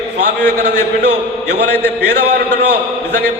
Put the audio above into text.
స్వామి వివేకానంద చెప్పిండు, ఎవరైతే పేదవారు ఉంటారో నిజంగా.